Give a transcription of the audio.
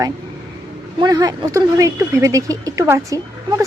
মনে হয় নতুনভাবে একটু ভেবে দেখি, একটু বাঁচি। আমার কাছে।